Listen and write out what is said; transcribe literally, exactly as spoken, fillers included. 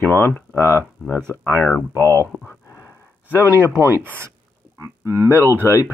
Pokemon. Uh, that's Iron Ball. seventy hit points. Metal type.